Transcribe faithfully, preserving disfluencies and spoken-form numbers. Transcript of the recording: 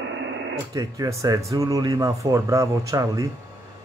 Ok, Q S L Zulu Lima four Bravo Charlie.